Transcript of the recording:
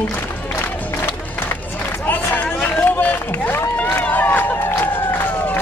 Alle Hände nach oben!